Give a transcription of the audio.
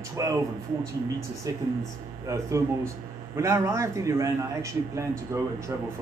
12 and 14 meter seconds thermals. When I arrived in Iran, I actually planned to go and travel from